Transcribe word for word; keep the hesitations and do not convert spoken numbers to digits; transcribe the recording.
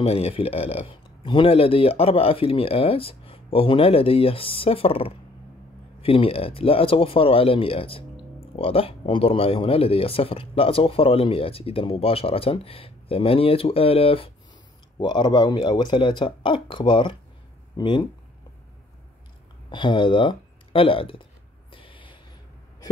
ثمانية في الآلاف. هنا لدي أربعة في المئات وهنا لدي صفر في المئات، لا أتوفر على مئات. واضح؟ انظر معي هنا لدي صفر، لا أتوفر على مئات. إذا مباشرة ثمانية آلاف وأربعمائة وثلاثة أكبر من هذا العدد.